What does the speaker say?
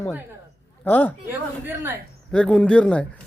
हा, एक उंदीर नाही.